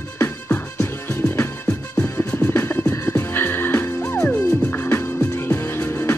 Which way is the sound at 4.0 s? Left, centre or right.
Centre.